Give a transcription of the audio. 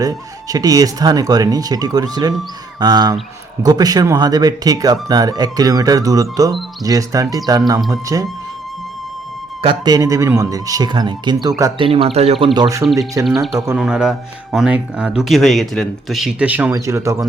সেটি এ স্থানে করেনি, সেটি করেছিলেন গোপেশ্বর মহাদেবের ঠিক আপনার 1 কিলোমিটার দূরত্ব যে স্থানটি, তার নাম হচ্ছে কাত্যায়নী দেবীর মন্দির। সেখানে কিন্তু কাত্যায়নী মাতা যখন দর্শন দিচ্ছেন না, তখন ওনারা অনেক দুঃখী হয়ে গেছিলেন। তো শীতের সময় ছিল তখন।